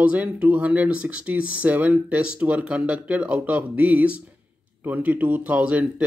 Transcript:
267 tests were conducted. Out of these, 22,000